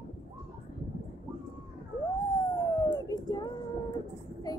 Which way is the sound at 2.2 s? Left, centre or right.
Centre.